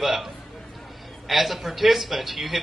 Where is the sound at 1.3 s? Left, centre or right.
Centre.